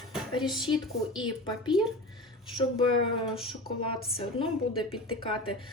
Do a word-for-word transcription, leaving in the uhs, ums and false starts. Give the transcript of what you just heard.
Решітку і папір, щоб шоколад все одно буде підтикати.